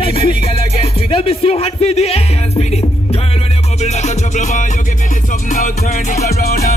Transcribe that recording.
Let me see your hands in the air. Spin it. Girl, when you bubble like a trouble, boy, you give me this something now, turn it around.